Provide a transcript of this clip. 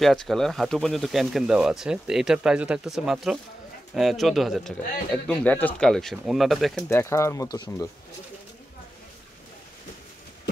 পেঁয়াজ কালার, হাঁটু পর্যন্ত can can দেওয়া আছে। তো এটার প্রাইসও থাকতেছে মাত্র 14,000 টাকা। একদম লেটেস্ট কালেকশন। ওড়নাটা দেখেন, দেখার মতো সুন্দর।